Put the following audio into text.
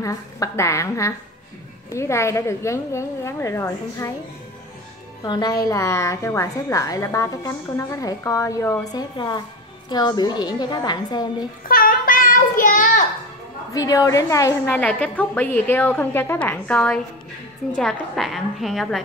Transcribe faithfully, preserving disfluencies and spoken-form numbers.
Hả? Bạc đạn hả? Dưới đây đã được dán dán dán lại rồi, không thấy. Còn đây là cây quạt xếp lại, là ba cái cánh của nó có thể co vô xếp ra. Keo biểu diễn cho các bạn xem đi. Không bao giờ. Video đến đây hôm nay là kết thúc bởi vì Keo không cho các bạn coi. Xin chào các bạn, hẹn gặp lại.